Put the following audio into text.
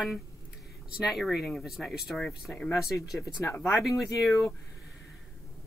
It's not your reading, if it's not your story, if it's not your message, if it's not vibing with you.